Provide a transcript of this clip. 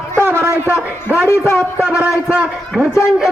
हप्ता भरायचा, गाडीचा हप्ता भरायचा, घरच्यांकडे.